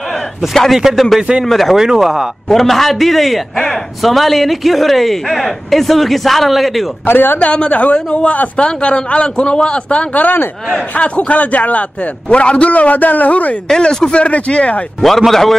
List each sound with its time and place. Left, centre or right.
0.8 s speech: centre
1.4 s a woman's voice: centre
1.8 s speech: centre
2.5 s a woman's voice: centre
7.1 s a man's voice: left
7.3 s a man's voice: left
12.3 s a man's voice: left
13.7 s a man's voice: centre
14.2 s a man's voice: left
15.0 s a man's voice: centre